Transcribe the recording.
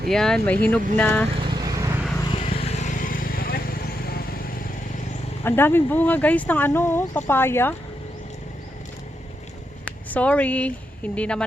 Yan, may hinog na. Ang daming bunga guys ng ano, papaya. Sorry, hindi naman.